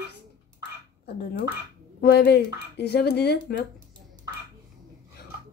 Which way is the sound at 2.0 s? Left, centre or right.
Left.